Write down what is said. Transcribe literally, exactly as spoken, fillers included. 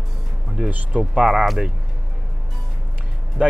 Onde eu estou parado aí.